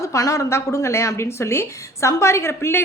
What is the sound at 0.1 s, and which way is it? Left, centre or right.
A woman's voice, left.